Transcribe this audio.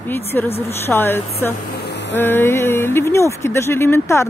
Видите, разрушаются. Ливневки даже элементарно.